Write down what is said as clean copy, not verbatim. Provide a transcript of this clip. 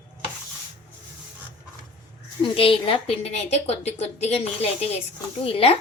ఇంకా ఇలా పిండిని అయితే కొద్ది కొద్దిగా నీళ్ళు అయితే వేసుకుంటూ ఇలా.